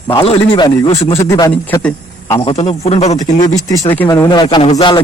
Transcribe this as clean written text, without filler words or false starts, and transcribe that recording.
ভালো হইলে নিবানি, ওষুধ মষুধ দিবানি খেতে। আমার কথা হলো পুরন বাজার থেকে কিনলে 20-30 টাকা কিনবানি, উনি আবার কানা যা।